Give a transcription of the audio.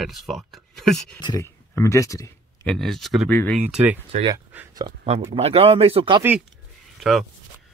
It's fucked. Today. I mean yesterday. And it's gonna be raining today. So yeah. So my grandma made some coffee. So.